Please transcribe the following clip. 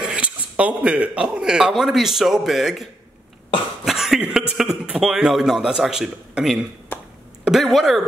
Just own it, own it. I want to be so big. To the point. No, no, that's actually, I mean, babe, whatever.